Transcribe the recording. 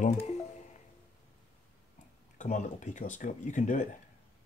Come on, little Picoscope, you can do it.